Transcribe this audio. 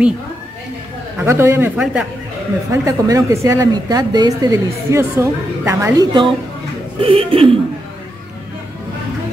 Acá todavía me falta comer aunque sea la mitad de este delicioso tamalito.